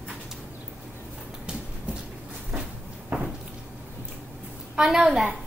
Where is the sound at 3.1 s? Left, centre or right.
Right.